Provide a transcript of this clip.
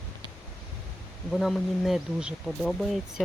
Вона мені не дуже подобається.